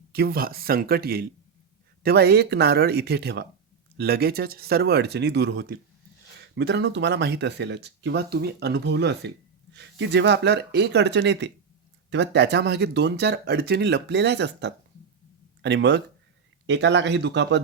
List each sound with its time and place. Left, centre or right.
0.1 s speech: right